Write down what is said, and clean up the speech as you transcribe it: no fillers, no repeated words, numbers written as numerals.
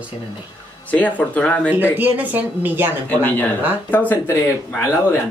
En México. Sí, afortunadamente. Y lo tienes en Miyana, en Polanco, ¿verdad? Estamos al lado de